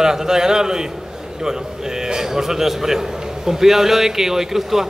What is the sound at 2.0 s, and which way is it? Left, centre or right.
A man's voice, centre.